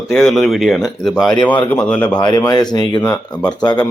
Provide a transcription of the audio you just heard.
പ്രത്യേകതയുള്ളൊരു video ആണ് ഇത്. ഭാര്യമാർക്കും അതുപോലെ ഭാര്യമാരെ സ്നേഹിക്കുന്ന ഭർത്താക്കന്മാർ.